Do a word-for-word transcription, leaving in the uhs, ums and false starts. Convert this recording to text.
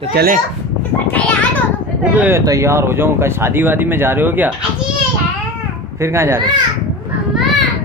तो चलें, तैयार हो जाऊँ। क्या शादी वादी में जा रहे हो क्या? फिर कहाँ जा रहे हो?